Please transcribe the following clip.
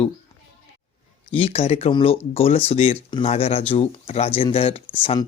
ఈ కార్యక్రమంలో గౌల సుధీర్, నాగరాజు, రాజేందర్, సంత్.